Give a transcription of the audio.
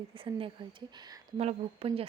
संध्याकाळचे, तुम्हाला भूक पण जास्त.